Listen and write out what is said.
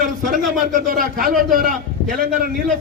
సొరంగ మార్గం ద్వారా, కాలువల ద్వారా తెలంగాణ నీళ్ళు.